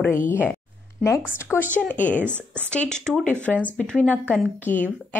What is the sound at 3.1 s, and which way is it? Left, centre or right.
Speech, centre.